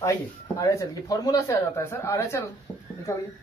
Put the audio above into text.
आइए RHL, ये formula से आ जाता है सर, RHL निकालिए।